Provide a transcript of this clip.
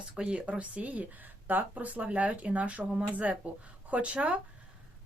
Росії, так прославляють і нашого Мазепу. Хоча.